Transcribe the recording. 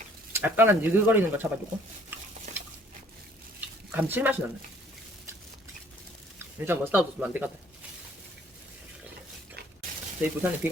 약간은 니글거리는 걸 잡아주고 감칠맛이 나네. 진짜 머스타드 쓰면 안 되겠다. 저희 부산에 비가.